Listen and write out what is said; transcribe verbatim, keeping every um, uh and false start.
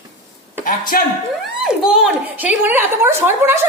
Action. বোন, সেই বোনের এত বড় সর্বনাশ।